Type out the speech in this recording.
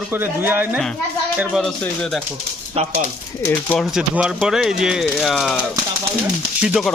করে ধুয়ে আইনে এরপর হচ্ছে এই যে দেখো তাপাল। এরপর হচ্ছে ধোয়ার পরে এই যে সিদ্ধ করা।